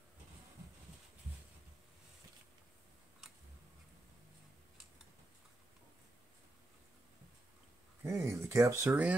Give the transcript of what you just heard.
Okay, the caps are in.